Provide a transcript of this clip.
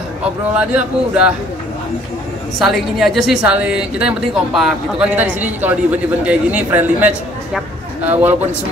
Obrolannya aku udah saling ini aja sih, saling kita yang penting kompak gitu kan. Kita di sini kalau di event-event kayak gini friendly match. Walaupun semua.